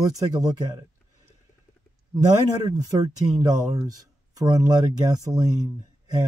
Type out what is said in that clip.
Let's take a look at it. $913 for unleaded gasoline.